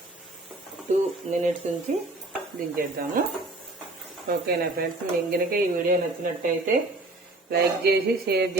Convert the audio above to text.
2 minutes నుంచి దించేద్దాము. ఓకేనా friends, మీకు కనుక ఈ వీడియో నచ్చినట్టయితే లైక్ చేసి షేర్.